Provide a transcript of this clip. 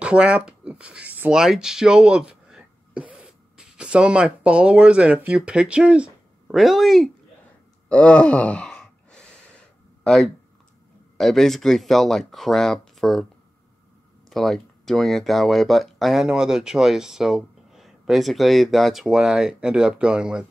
Crap slideshow of some of my followers and a few pictures? Really? Ugh. I basically felt like crap for like doing it that way, but I had no other choice, so basically that's what I ended up going with.